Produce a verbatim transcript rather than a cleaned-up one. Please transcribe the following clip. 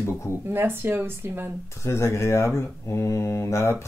Beaucoup. Merci à vous, Slimane. Très agréable. On a appris.